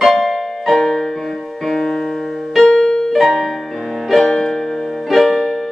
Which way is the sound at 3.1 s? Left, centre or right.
Centre.